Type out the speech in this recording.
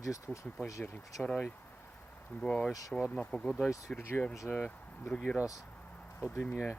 28 październik. Wczoraj była jeszcze ładna pogoda i stwierdziłem, że drugi raz odymię.